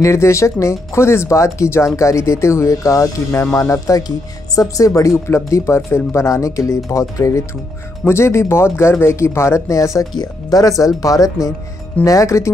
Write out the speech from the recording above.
निर्देशक ने खुद इस बात की जानकारी देते हुए कहा कि मैं मानवता की सबसे बड़ी उपलब्धि पर फिल्म बनाने के लिए बहुत प्रेरित हूँ। मुझे भी बहुत गर्व है कि भारत ने ऐसा किया। दरअसल भारत ने नया कृत्रिम।